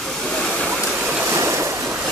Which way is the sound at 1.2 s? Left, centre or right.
Right.